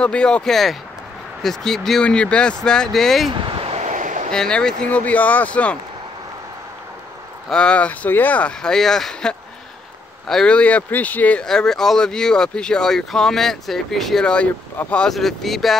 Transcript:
Will be okay. Just keep doing your best that day and everything will be awesome. So yeah, I really appreciate all of you. I appreciate all your comments. I appreciate all your positive feedback.